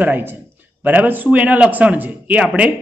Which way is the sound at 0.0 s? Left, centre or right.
Right.